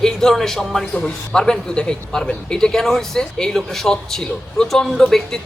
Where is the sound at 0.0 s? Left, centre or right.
Centre.